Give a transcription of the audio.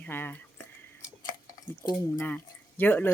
ค่ะ มีกุ้งนะ เยอะเลย